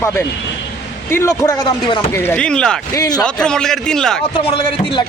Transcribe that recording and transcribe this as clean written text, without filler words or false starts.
পাবেন 3 লক্ষ টাকা দাম দিবেন আমাকে এই গাড়ি। 3 লাখ? 3 লাখ। 17 মডেল গাড়ি 3 লাখ। 17 মডেল গাড়ি 3 লাখ।